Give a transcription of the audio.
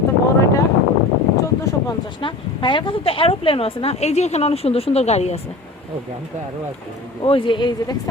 তো বড় এটা 1450 না? ভাইয়ের কাছে তো এরোপ্লেনও আছে না? এই যে এখানে অনেক সুন্দর সুন্দর গাড়ি আছে। ওই যে এই যে দেখছেন।